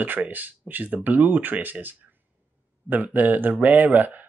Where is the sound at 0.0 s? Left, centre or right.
Right.